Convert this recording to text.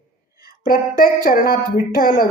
प्रत्येक चरणात विठ्ठल.